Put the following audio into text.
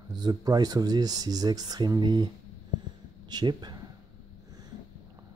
The price of this is extremely cheap.